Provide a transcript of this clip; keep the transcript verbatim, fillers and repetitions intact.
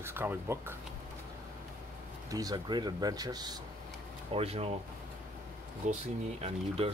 Comic book. These are great adventures. Original Goscinny and Uderzo.